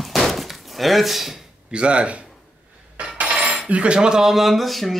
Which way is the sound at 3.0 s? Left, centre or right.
Right.